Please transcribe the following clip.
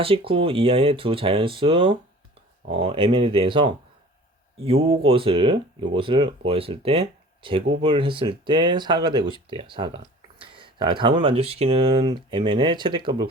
49 이하의 두 자연수 mn에 대해서 요것을 뭐 했을 때, 제곱을 했을 때 4가 되고 싶대요. 4가. 자, 다음을 만족시키는 mn의 최대값을.